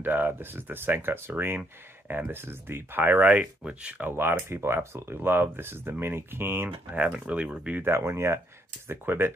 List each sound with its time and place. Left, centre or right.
0.0 s speech: right
4.2 s speech: right
7.8 s speech: right